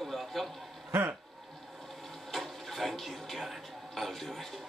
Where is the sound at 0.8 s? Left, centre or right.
Right.